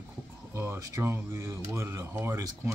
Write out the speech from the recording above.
strongest, one of the hardest.